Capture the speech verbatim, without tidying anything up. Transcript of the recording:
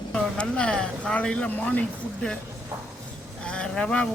நல்ல காலையில் morning food rava.